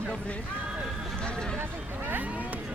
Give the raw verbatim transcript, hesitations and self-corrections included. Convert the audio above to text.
Dobry.